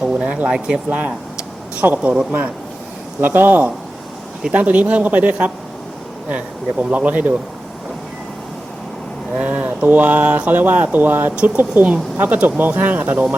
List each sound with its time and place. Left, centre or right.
0.2 s speech: centre
3.2 s a man's voice: right
9.4 s a man's voice: right